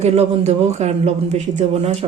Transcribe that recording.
লবণ দেবো, কারণ লবণ বেশি দেবো না।